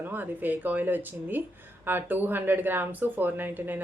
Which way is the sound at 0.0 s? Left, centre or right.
Right.